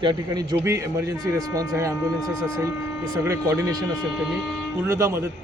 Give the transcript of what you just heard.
त्या ठिकाणी जो बी एमर्जन्सी रिस्पॉन्स आहे, ॲम्ब्युलन्सेस असेल, हे सगळे कॉर्डिनेशन असेल, त्यांनी पूर्णतः मदत.